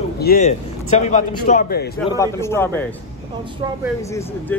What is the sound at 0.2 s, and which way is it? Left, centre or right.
A man's voice, left.